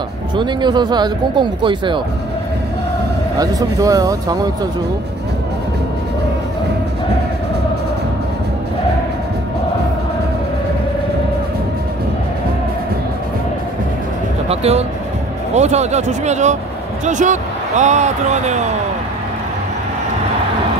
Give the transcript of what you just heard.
조닝규 선수 아주 꽁꽁 묶어 있어요. 아주 수비 좋아요. 장호익 선수. 자, 박대훈. 자, 조심해야죠. 자, 슛! 아, 들어가네요.